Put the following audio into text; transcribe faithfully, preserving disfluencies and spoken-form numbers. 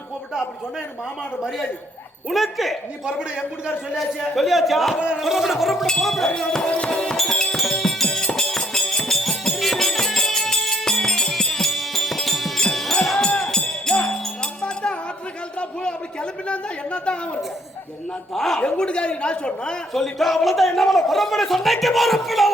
கூப்பிட்டா அப்படி சொன்னா எனக்கு மாமான்ற மரியாதை. உனக்கு. நீ புறப்படு, என் வீட்டுக்காரர் சொல்லியாச்சு. சொல்லியாச்சா? புறப்படு, புறப்படு, புறப்படு. நம்ம தான் ஆற்று கலட்டா போய் அப்படி கிளம்பினா தான் என்னதான் ஆகுறது? என்னதான்? எங்க வீட்டுக்காரி நான் சொன்னா சொல்லிட்டா அவ்வளவுதான். என்ன பண்ண? புறப்படு, சண்டைக்கு புறப்படு.